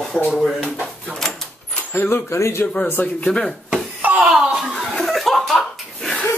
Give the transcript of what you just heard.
All the way in. Hey Luke, I need you for a second. Come here. Oh! Fuck!